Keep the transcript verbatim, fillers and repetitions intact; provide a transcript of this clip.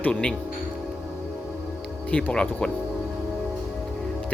จูนนิ่ง ที่พวกเราทุกคน